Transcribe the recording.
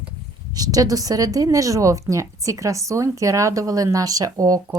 Ще до середини жовтня ці красуньки радували наше око.